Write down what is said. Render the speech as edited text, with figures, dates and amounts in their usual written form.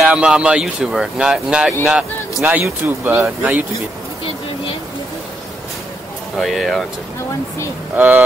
I'm a YouTuber. Nga YouTube, nga YouTube. You can do here. Oh yeah, I want to. I want to see.